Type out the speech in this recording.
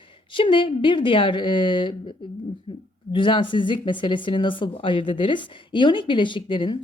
Şimdi bir diğer düzensizlik meselesini nasıl ayırt ederiz? İyonik bileşiklerin